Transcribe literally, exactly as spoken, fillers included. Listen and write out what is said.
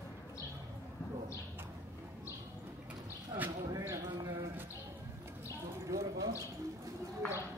Så.